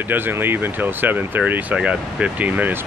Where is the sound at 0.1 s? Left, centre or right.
Right.